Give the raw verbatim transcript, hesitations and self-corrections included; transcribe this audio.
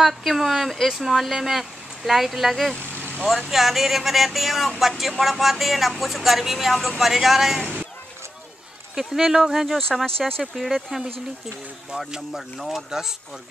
आपके इस मोहल्ले में लाइट लगे? और क्या, अंधेरे में रहते हैं, बच्चे पढ़ पाते हैं ना कुछ, गर्मी में हम लोग मरे जा रहे हैं। कितने लोग हैं जो समस्या से पीड़ित हैं बिजली की? वार्ड नंबर नौ, दस और।